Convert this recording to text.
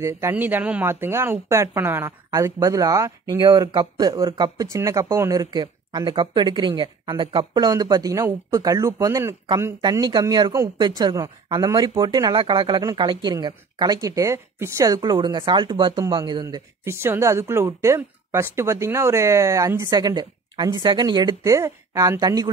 தண்ணி தினமும் மாற்றுங்க, ஆனால் உப்பு ஆட் பண்ண வேணாம். அதுக்கு பதிலாக நீங்கள் ஒரு கப்பு சின்ன கப்பாக ஒன்று இருக்குது, அந்த கப்பு எடுக்கிறீங்க. அந்த கப்பில் வந்து பார்த்தீங்கன்னா உப்பு, கல் உப்பு வந்து தண்ணி கம்மியாக இருக்கும், உப்பு எச்சா இருக்கணும். அந்த மாதிரி போட்டு நல்லா கலக்கலக்குன்னு கலக்கிடுங்க. கலக்கிட்டு ஃபிஷ் அதுக்குள்ளே விடுங்க. சால்ட்டு பாத்தும்பாங்க இது வந்து. ஃபிஷ்ஷை வந்து அதுக்குள்ளே விட்டு ஃபஸ்ட்டு பார்த்தீங்கன்னா ஒரு 5 செகண்ட் எடுத்து அந்த தண்ணிக்குள்ளே.